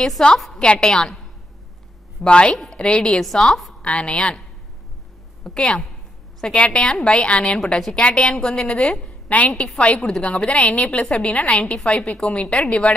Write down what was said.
Radius of cation by radius of anion. Okay, so cation by anion போட்டாச்சு. கேட்டயானுக்கு வந்து என்னது 95 கொடுத்துருக்காங்க, அப்படிதானே? Na plus அப்படின்னா 95 picometer.